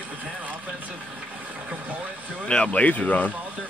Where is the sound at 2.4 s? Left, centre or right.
Left.